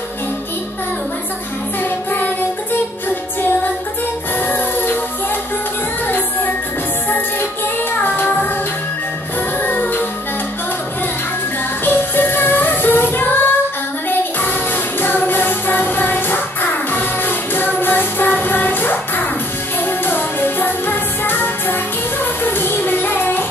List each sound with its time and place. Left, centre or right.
4.5 s music: left
7.1 s music: left
9.6 s music: left
11.8 s music: left
15.0 s music: left